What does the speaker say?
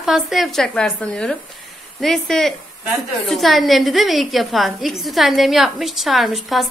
Pasta yapacaklar sanıyorum. Neyse, Ben de öyle süt annemdi değil mi ilk yapan? İlk süt annem yapmış, çağırmış. Pasta.